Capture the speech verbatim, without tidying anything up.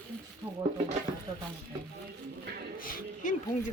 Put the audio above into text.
김치통을 또 어디다 담았어. 흰 봉지.